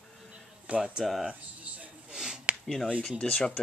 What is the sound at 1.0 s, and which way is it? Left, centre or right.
Speech, centre.